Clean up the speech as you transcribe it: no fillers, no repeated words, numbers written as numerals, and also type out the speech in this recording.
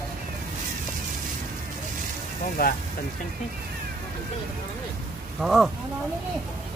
Kok nggak kenceng sih? Oo.